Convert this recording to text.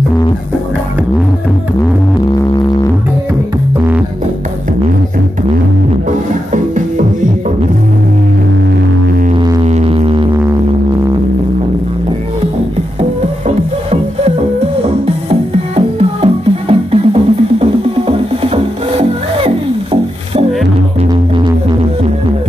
(no speech)